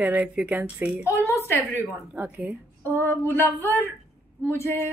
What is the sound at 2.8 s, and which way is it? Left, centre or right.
Speech, left.